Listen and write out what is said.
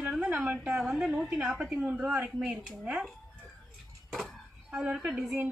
இருந்து நம்மள்ட்ட வந்து 143 ரூபா வரைக்குமே இருக்குங்க. அதில் இருக்க டிசைன்.